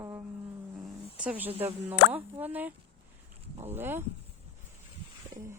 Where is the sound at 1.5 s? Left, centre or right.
Right.